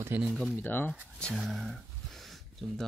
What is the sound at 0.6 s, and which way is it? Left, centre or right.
Speech, left.